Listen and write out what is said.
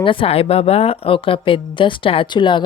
సాయిబాబా ఒక పెద్ద స్టాచ్యూ లాగా.